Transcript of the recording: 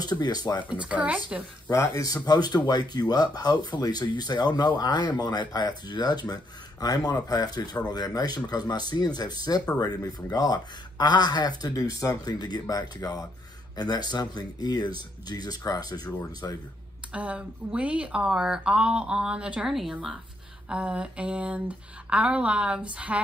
To be a slap in the face. Corrective. Right? It's supposed to wake you up, hopefully, so you say, oh no, I am on a path to judgment. I am on a path to eternal damnation because my sins have separated me from God. I have to do something to get back to God. And that something is Jesus Christ as your Lord and Savior. We are all on a journey in life, and our lives have